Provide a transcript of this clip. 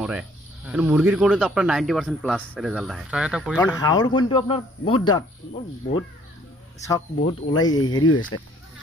মৰে, কিন্তু মুৰ্গীৰ কণীটো আপোনাৰ 90% প্লাছ ৰেজাল্ট আহে। ট্ৰাই এটা কৰি কাৰণ হাঁহৰ কণীটো আপোনাৰ বহুত ডাঠ, বহুত চাওক, বহুত ওলাই হেৰি হৈ আছে।